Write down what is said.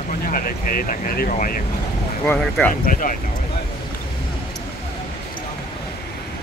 關鍵係你企定喺呢個位影，咁啊得啊。你唔使再嚟走。